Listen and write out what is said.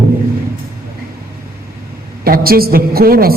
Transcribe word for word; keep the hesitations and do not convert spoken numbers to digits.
Touches the core of.